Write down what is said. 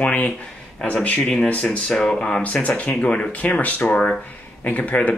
As I'm shooting this, and so since I can't go into a camera store and compare the